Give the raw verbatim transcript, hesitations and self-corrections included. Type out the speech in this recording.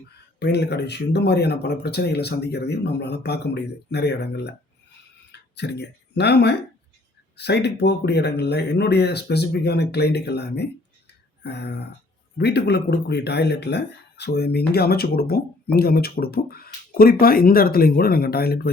Spinal cord issue, இந்த மாதிரியான பல பிரச்சனைகளை சந்திக்கிறதையும் நம்மளால் பார்க்க முடியுது நிறைய இடங்கள்ல. சரிங்க, நாம் சைட்டுக்கு போகக்கூடிய இடங்களில் என்னுடைய ஸ்பெசிஃபிக்கான கிளைண்ட்டுக்கு எல்லாமே வீட்டுக்குள்ளே கொடுக்கக்கூடிய டாய்லெட்டில், ஸோ இங்கே அமைச்சு கொடுப்போம், இங்கே அமைச்சு கொடுப்போம். குறிப்பாக இந்த இடத்துலையும் கூட நாங்கள் டாய்லெட்.